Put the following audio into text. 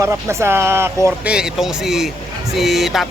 Harap na sa korte itong si Tatay.